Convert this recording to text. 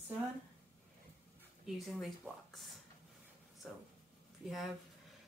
Sun using these blocks. So if you have